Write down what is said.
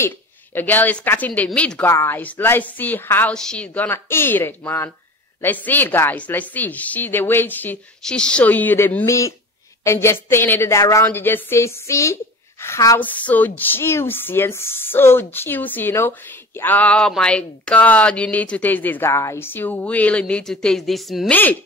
Your girl is cutting the meat, guys. Let's see how she's gonna eat it, man. Let's see it, guys. Let's see. The way she's showing you the meat and just turning it around. You just say, see how so juicy and so juicy, you know. Oh my God, you need to taste this, guys. You really need to taste this meat.